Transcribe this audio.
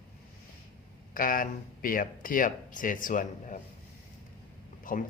การเปรียบเทียบเศษส่วนนะครับ ผม